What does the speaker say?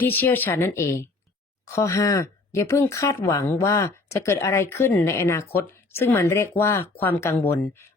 ที่เชี่ยวชาญนั่นเอง ข้อ 5 อย่าเพิ่งคาดหวังว่าจะเกิดอะไรขึ้นในอนาคต ซึ่งมันเรียกว่าความกังวล